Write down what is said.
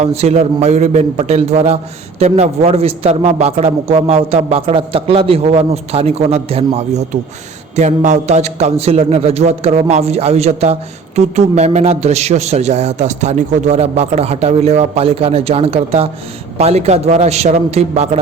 Councillor મયુરીબેન Patel દ્વારા તેમના ward વિસ્તારમાં બાકડા મૂકવામાં આવતા બાકડા તકલાદી હોવાનું સ્થાનિકોના ધ્યાનમાં આવ્યું હતું. ધ્યાનમાં આવતા જ કાઉન્સિલરને રજૂઆત કરવામાં આવી જતા તૂતુ મેમેના દ્રશ્યો સર્જાયા હતા. સ્થાનિકો દ્વારા બાકડા હટાવી લેવા પાલિકાને જાણ કરતા પાલિકા દ્વારા શરમથી બાકડા.